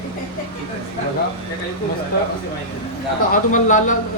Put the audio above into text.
बघा, मस्त. आता हा तुम्हाला लाल लाल.